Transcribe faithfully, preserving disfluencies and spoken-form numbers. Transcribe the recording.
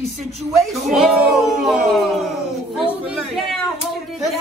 Situation. Come on. Hold it down, hold it down.